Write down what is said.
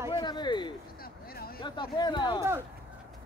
Fuera, ve. Ya está fuera.